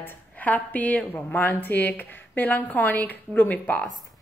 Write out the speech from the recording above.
Happy, romantic, melancholic, gloomy past.